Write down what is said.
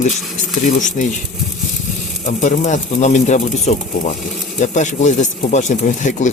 Стрілочний амперметр, то нам він треба було цього купувати. Я перший колись десь побачив, не пам'ятаю, коли.